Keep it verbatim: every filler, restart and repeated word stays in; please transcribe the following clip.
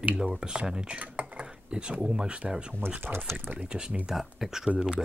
Lower percentage. It's almost there, it's almost perfect, but they just need that extra little bit.